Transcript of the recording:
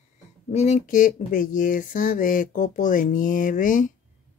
Miren qué belleza de copo de nieve.